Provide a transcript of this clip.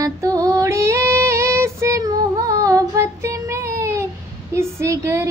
तोड़िए इस मोहब्बत में, इस।